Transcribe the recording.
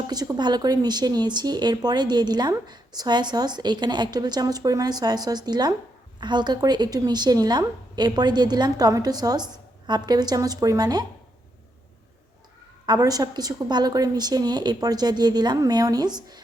সব কিছু খুব ভালো করে মিশিয়ে নিয়েছি। এরপরে দিয়ে দিলাম সয়া সস। এখানে 1 টেবিল চামচ পরিমাণে সয়া সস দিলাম, হালকা করে একটু মিশিয়ে নিলাম। এরপরে দিয়ে দিলাম tomato sauce half table চামচ পরিমাণে। আবারও সব কিছু খুব ভালো করে মিশিয়ে নিয়ে এই পর্যায়ে দিয়ে দিলাম মেয়োনিজ।